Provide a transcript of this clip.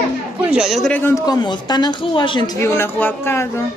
Pois olha, o dragão de Komodo está na rua, a gente viu na rua há bocado.